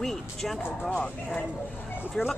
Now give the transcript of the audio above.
Gentle dog. And if you're looking